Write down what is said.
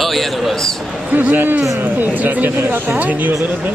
Oh yeah, there was. Is that going to continue a little bit?